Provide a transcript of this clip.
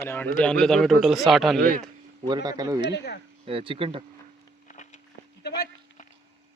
आणि अंडे आणलेत आम्ही टोटल 60 आणलेत. वर टाकायला होईल, चिकन टाक.